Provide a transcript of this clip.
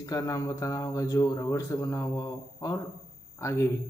का नाम बताना होगा जो रबर से बना हुआ हो, और आगे भी।